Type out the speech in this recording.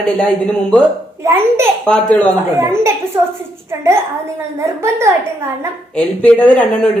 കണ്ടില്ല, ഇതിനു മുമ്പ് പാർട്ടുകൾ വന്നിട്ടുണ്ട്. രണ്ട് എപ്പിസോഡ്സ് ഇട്ടിട്ടുണ്ട്. അത് നിങ്ങൾ നിർബന്ധമായിട്ടും കാണണം. LPയുടേത് രണ്ടെണ്ണം.